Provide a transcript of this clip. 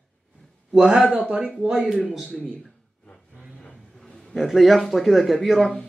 وهذا طريق غير المسلمين. يعني تلاقي يافطة كده كبيرة.